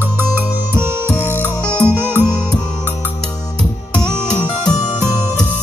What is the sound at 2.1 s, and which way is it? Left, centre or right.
Music, right.